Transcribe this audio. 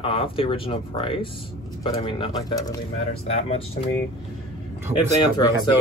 Off the original price, but I mean, not like that really matters that much to me. It's Anthro, so